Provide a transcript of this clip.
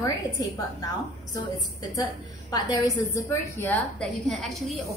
Wearing it tapered now, so it's fitted, but there is a zipper here that you can actually